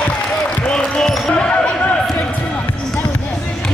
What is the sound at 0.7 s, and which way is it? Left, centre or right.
Basketball bounce, centre.